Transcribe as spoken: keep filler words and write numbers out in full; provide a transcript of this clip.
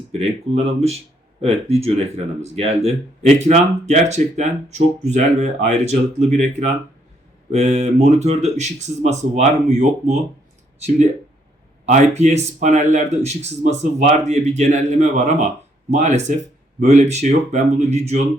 Bir renk kullanılmış. Evet, Legion ekranımız geldi. Ekran gerçekten çok güzel ve ayrıcalıklı bir ekran. E, monitörde ışık sızması var mı yok mu? Şimdi I P S panellerde ışık sızması var diye bir genelleme var ama maalesef böyle bir şey yok. Ben bunu Legion